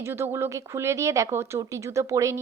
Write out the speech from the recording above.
জুতোগুলোকে খুলে দিয়ে দেখো চটি জুতো পরে।